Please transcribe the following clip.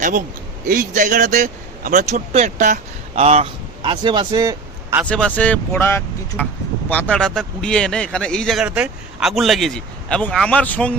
এবং এই জায়গাটাতে আমরা ছোট্ট একটা আশেপাশে পড়া কিছু পাতা টাতা কুড়িয়ে এনে এখানে এই জায়গাটাতে আগুন লাগিয়েছি। এবং আমার সঙ্গে।